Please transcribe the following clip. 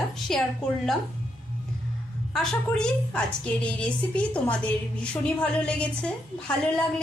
Share করলাম। আশা করি আজকের এই রেসিপি তোমাদের ভীষণই ভালো লেগেছে। ভালো লাগলে